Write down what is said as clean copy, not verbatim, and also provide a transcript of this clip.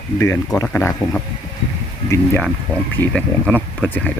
เดือนกรกฎาคมครับ วิญญาณของผีตายโหงครับเนาะเพิ่นจะให้